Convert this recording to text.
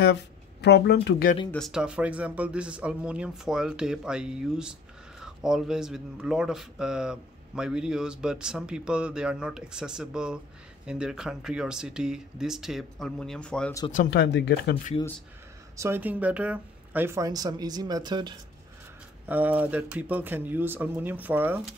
Have problem to getting the stuff. For example, this is aluminum foil tape I use always with a lot of my videos, but some people, they are not accessible in their country or city, this tape, aluminum foil, so sometimes they get confused. So I think better I find some easy method that people can use aluminum foil.